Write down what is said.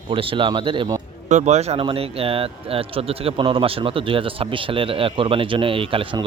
পড়েছিল আমাদের এবং বয়স আনুমানিক 14 থেকে 15 মাসের মতো। 2026 সালের কোরবানির জন্য এই কালেকশনগুলো।